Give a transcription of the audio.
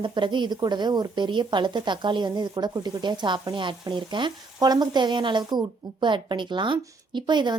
பிறகு இது கூடவே ஒரு பெரிய பழுத்த தக்காளி வந்து இது கூட குட்டி குட்டியாக சாப் பண்ணி ஆட் பண்ணியிருக்கேன். குழம்புக்கு தேவையான அளவுக்கு உப்பு ஆட் பண்ணிக்கலாம். இப்போ இதை